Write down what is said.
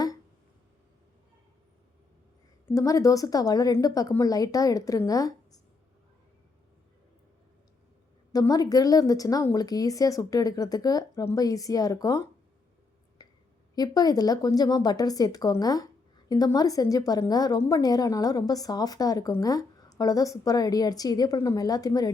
இந்த மாதிரி தோசை தவாவில் ரெண்டு பக்கமும் லைட்டாக எடுத்துருங்க. இந்த மாதிரி கிரில் இருந்துச்சுன்னா உங்களுக்கு ஈஸியாக சுட்டு எடுக்கிறதுக்கு ரொம்ப ஈஸியாக இருக்கும். இப்போ இதில் கொஞ்சமாக பட்டர் சேர்த்துக்கோங்க. இந்த மாதிரி செஞ்சு பாருங்கள். ரொம்ப நேரம் ஆனாலும் ரொம்ப சாஃப்டாக இருக்குங்க. அவ்வளோதான், சூப்பராக ரெடி ஆகிடுச்சு. இதே போல் நம்ம எல்லாத்தையுமே ரெடி.